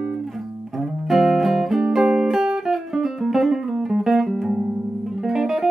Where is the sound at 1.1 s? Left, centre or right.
Centre.